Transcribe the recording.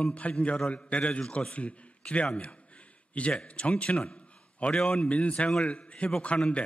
판결을 내려줄 것을 기대하며 이제 정치는 어려운 민생을 회복하는 데.